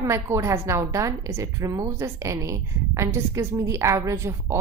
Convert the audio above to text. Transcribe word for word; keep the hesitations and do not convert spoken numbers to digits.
My code has now done is it removes this N A and just gives me the average of all.